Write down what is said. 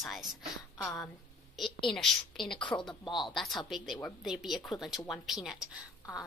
Size. In a curled up ball. That's how big they were. They'd be equivalent to one peanut.